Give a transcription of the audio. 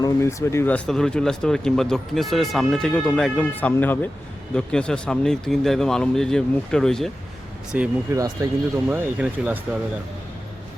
মিউনিসিপ্যালিটির রাস্তা ধরে চলে আসতে পারো, কিংবা দক্ষিণেশ্বরের সামনে থেকেও তোমরা একদম সামনে হবে। দক্ষিণেশ্বরের সামনেই কিন্তু একদম আলমবাজার যে মুখটা রয়েছে সেই মুখের রাস্তায় কিন্তু তোমরা এখানে চলে আসতে পারবে। দেখো।